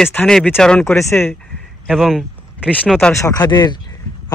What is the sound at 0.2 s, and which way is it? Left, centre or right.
Speech, left.